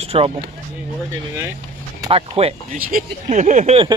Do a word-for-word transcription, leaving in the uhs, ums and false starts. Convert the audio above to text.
Trouble. You ain't working tonight. I quit.